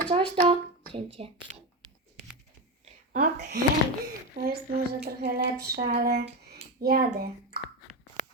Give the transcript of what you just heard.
Coś to cięcie. Okej, to jest może trochę lepsze, ale jadę.